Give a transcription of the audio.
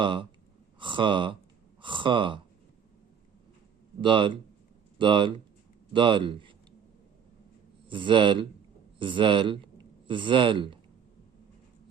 H, H. Dal, dal, dal. Zel, zel, zel.